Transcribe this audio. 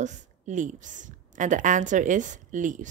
Leaves. And the answer is leaves.